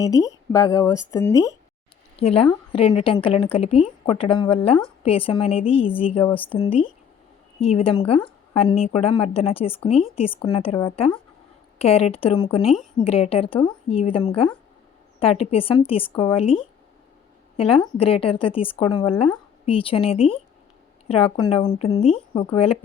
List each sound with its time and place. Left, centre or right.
0.0 s speech: centre
2.1 s a woman's voice: left
17.6 s a woman's voice: left